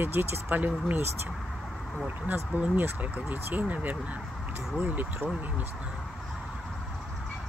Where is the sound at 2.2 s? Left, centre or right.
Right.